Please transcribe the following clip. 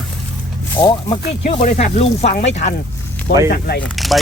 อ๋อเมื่อกี้ชื่อบริษัทลุงฟังไม่ทัน บริษัทอะไรเนี่ย ใบ